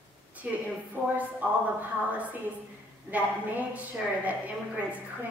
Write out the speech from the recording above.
To enforce all the policies that made sure that immigrants couldn't.